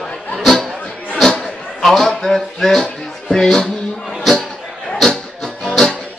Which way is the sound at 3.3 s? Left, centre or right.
Centre.